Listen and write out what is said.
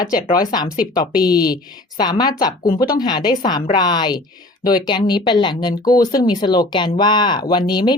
730 ต่อปี สามารถจับกุมผู้ต้องหาได้ 3 ราย โดยแก๊งนี้เป็นแหล่งเงินกู้ซึ่งมีสโลแกนว่าวันนี้ไม่